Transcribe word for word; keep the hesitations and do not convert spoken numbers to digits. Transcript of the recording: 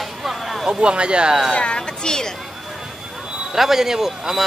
Buang lah. Oh, buang aja. Ya, kecil. Berapa jadinya, Bu? Sama